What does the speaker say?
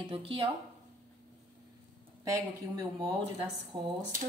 Aqui, ó. Pego aqui o meu molde das costas.